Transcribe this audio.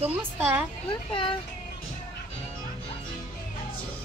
Kumusta? Kumusta?